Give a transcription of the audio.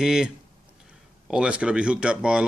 Here, all that's got to be hooked up by a